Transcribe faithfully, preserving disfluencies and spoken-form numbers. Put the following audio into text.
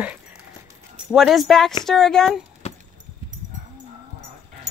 What is Baxter again?